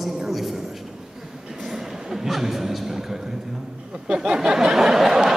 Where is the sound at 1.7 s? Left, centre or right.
Centre.